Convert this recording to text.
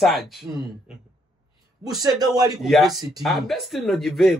Busega wali ku best. Best no giveeko.